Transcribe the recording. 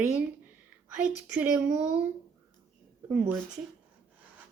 화이트 큐레무 뭐였지?